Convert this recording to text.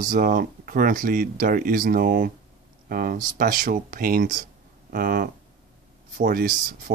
Currently there is no special paint for this.